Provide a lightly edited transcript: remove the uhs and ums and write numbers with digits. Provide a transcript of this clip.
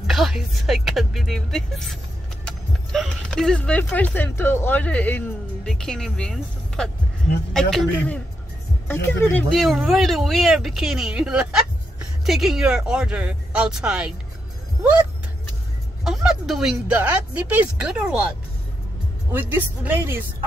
Guys, I can't believe this. This is my first time to order in Bikini Beans, but I can't believe they really wear bikini taking your order outside. What? I'm not doing that. They pay good or what? With these ladies.